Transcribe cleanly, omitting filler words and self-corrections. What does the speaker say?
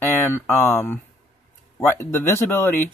And, right, the visibility.